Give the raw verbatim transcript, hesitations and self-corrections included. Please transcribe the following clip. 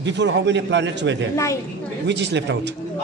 Before, how many planets were there? Nine. Which is left out?